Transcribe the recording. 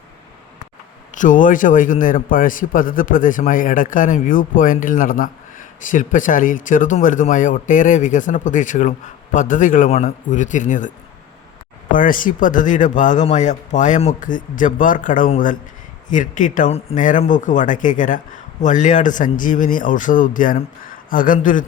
ചൊവ്വാഴ്ച വൈകുന്നേരം പഴശ്ശി പദ്ധതി പ്രദേശമായ എടക്കാനം വ്യൂ പോയിന്റിൽ നടന്ന ശില്പശാലയിൽ ചെറുതും വലുതുമായ ഒട്ടേറെ വികസന പ്രതീക്ഷകളും പദ്ധതികളുമാണ് ഉരുത്തിരിഞ്ഞത്. പഴശ്ശി പദ്ധതിയുടെ ഭാഗമായ പായമുക്ക് ജബ്ബാർ കടവ് മുതൽ ഇരിട്ടി ടൗൺ, നേരമ്പോക്ക് വടക്കേക്കര, വള്ളിയാട് സഞ്ജീവനി ഔഷധ ഉദ്യാനം, അകന്തുരുത്തി.